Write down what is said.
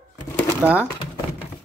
Tá?